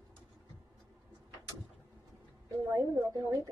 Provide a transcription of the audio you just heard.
No, I even know how many.